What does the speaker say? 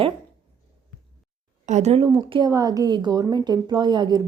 ಅದರಲ್ಲೂ ಮುಖ್ಯವಾಗಿ government employee ಆಗಿರ್ಬೋದು.